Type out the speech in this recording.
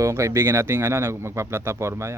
Yung kaibigan natin ano, magpaplataforma.